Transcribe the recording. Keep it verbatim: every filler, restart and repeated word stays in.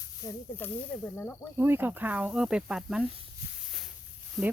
เดี๋ยวนี้เป็นตะมีไปเบิดแล้วเนาะอุ้ย อุ้ยขาวๆเออไปปัดมัน